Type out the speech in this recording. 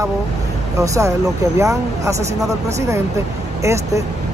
O sea, lo que habían asesinado al presidente, este